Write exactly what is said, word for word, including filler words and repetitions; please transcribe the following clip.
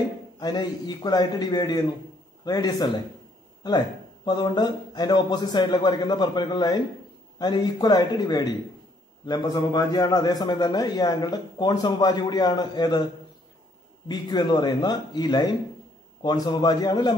അതിനെ ഈക്വൽ ആയിട്ട് ഡിവൈഡ് ചെയ്യുന്നു, റേഡിയസ് അല്ലേ അല്ലേ? അപ്പൊ അതുകൊണ്ട് അതിന്റെ ഓപ്പോസിറ്റ് സൈഡിലേക്ക് വരയ്ക്കുന്ന പെർപെൻഡിക്കുലർ ലൈൻ അതിനെ ഈക്വൽ ആയിട്ട് ഡിവൈഡ് ചെയ്യും. ലംബ സമഭാജിയാണ്. അതേസമയം തന്നെ ഈ ആംഗിളുടെ കോൺ സമഭാജി കൂടിയാണ് ഏത്? ബി ക്യു എന്ന് പറയുന്ന ഈ ലൈൻ കോൺ സമഭാജിയാണ്, ലംബ.